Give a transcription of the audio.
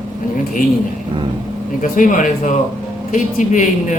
아니면 개인이냐예요. 그러니까 소위 말해서 KTV에 있는